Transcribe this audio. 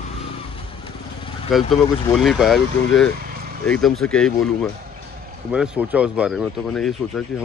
कल तो मैं कुछ बोल नहीं पाया क्योंकि मुझे एकदम से क्या ही बोलूँ मैं। तो मैंने सोचा उस बारे में, तो मैंने ये सोचा कि हम।